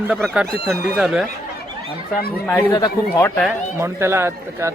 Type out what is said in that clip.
प्रकारची थंडी चालू आहे. आमचा मॅडी दादा खूप हॉट आहे, म्हणून त्याला.